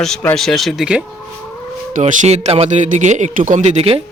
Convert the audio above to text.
প্রায় শেষের দিকে। তো শীত আমাদের দিকে একটু কমতির দিকে।